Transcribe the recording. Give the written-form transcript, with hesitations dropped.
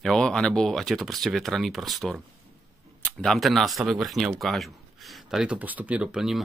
Jo, anebo ať je to prostě větraný prostor. Dám ten nástavek vrchní a ukážu. Tady to postupně doplním.